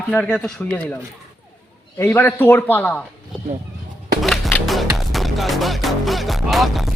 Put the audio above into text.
পার্টনারকে তো শুইয়ে দিলাম, এইবারে তোর পালা।